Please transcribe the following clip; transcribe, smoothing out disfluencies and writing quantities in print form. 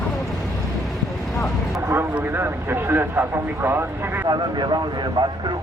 구명조끼는 객실 내 좌석 밑과 TV 감염 예방을 위해 마스크를.